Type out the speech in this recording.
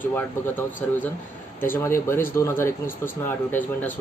वाट बघत आहोत सर्वजण. त्याच्यामध्ये बरेच 2019पासून ॲडव्हर्टाइजमेंट.